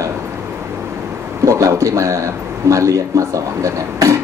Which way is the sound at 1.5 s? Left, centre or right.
Right.